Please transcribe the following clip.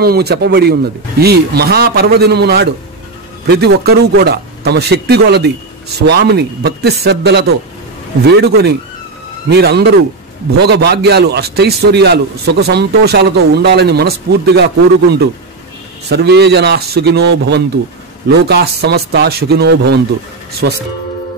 చెప్పబడి ఉన్నది. ఈ మహాపర్వదినము నాడు ప్రతి ఒక్కరూ కూడా తమ శక్తి కొలది స్వామిని భక్తి శ్రద్ధలతో వేడుకొని మీరందరూ భోగభాగ్యాలు, అష్టైశ్వర్యాలు, సుఖ సంతోషాలతో ఉండాలని మనస్ఫూర్తిగా కోరుకుంటూ సర్వే జనా సుఖినో భవంతు, లోకా సమస్తా సుఖినో భవంతు. స్వస్తి.